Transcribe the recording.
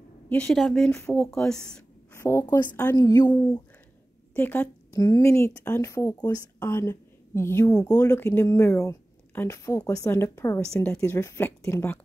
You should have been focused. Focus on you. Take a minute and focus on you. Go look in the mirror and focus on the person that is reflecting back.